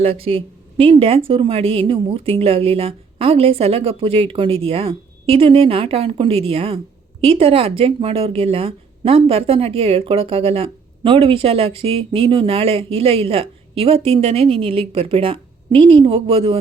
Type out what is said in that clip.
ಲಕ್ಷಿ, ನೀನು ಡ್ಯಾನ್ಸ್ ಶುರು ಮಾಡಿ ಇನ್ನೂ 3 ತಿಂಗಳಾಗಲಿಲ್ಲ, ಆಗಲೇ ಸಲಗ ಪೂಜೆ ಇಟ್ಕೊಂಡಿದ್ಯಾ? ಇದನ್ನೇ ನಾಟ ಅನ್ಕೊಂಡಿದ್ಯಾ? ಈ ಥರ ಅರ್ಜೆಂಟ್ ಮಾಡೋರಿಗೆಲ್ಲ ನಾನು ಭರತನಾಟ್ಯ ಹೇಳ್ಕೊಡೋಕ್ಕಾಗಲ್ಲ. ನೋಡು ವಿಶಾಲಾಕ್ಷಿ, ನೀನು ನಾಳೆ ಇಲ್ಲ ಇಲ್ಲ ಇವತ್ತಿಂದನೇ ನೀನು ಇಲ್ಲಿಗೆ ಬರಬೇಡ, ನೀನು ಹೋಗ್ಬೋದು.